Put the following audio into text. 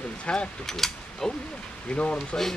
Tactical. Oh yeah. You know what I'm saying?